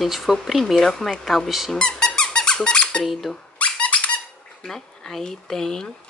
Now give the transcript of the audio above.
Gente, foi o primeiro, olha como é que tá o bichinho sofrido, né? Aí tem.